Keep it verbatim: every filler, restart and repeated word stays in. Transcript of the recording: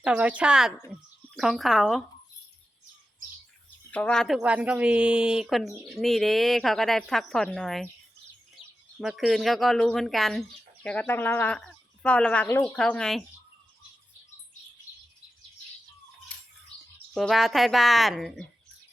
ธรรมชาติของเขา เพราะว่าทุกวันก็มีคนนี่เด้เขาก็ได้พักผ่อนหน่อย เมื่อคืนเขาก็รู้เหมือนกันแต่ก็ต้องระวังเฝ้าระวังลูกเขาไง เพราะว่าไทยบ้าน